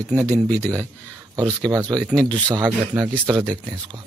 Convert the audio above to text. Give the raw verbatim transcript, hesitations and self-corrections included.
इतने दिन बीत गए और उसके बाद इतनी दुस्साहस घटना, किस तरह देखते हैं इसको?